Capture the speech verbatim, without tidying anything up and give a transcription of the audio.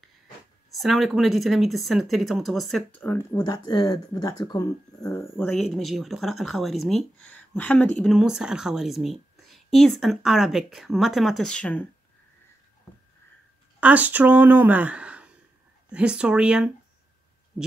السلام عليكم ولادي تلاميذ السنة الثالثة متوسط. وضعت وضعت لكم وضعية إدماجية واحدة أخرى. الخوارزمي، محمد ابن موسى الخوارزمي is an Arabic mathematician, astronomer, historian.